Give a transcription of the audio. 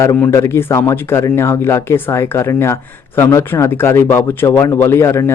ಮುಂಡರಗಿ, ಸಾಮಾಜಿಕ ಅರಣ್ಯ ಇಲಾಖೆ ಸಹಾಯಕ ಅರಣ್ಯ ಸಂರಕ್ಷಣಾಧಿಕಾರಿ ಬಾಬು ಚವ್ಹಾಣ್, ವಲಯ ಅರಣ್ಯ.